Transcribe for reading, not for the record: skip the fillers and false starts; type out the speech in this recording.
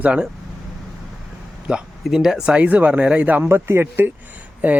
ആണ്. ഇതാ ഇതിന്റെ സൈസ് പറഞ്ഞുതരാം. ഇത് 58.